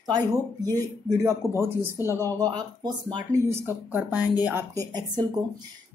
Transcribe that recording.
तो I hope ये video आपको बहुत यूज़फुल लगा होगा, आप बहुत स्मार्टली यूज़ कर पाएंगे आपके एक्सेल को।